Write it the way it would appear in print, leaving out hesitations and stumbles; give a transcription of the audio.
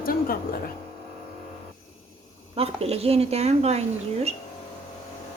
Qablara. Bax belə yenidən qaynayır.